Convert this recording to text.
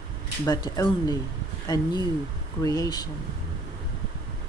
But only a new creation.